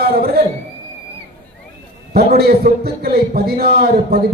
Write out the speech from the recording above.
அவர்கள் தன்னுடைய சொத்துக்களை 16 பகுதி.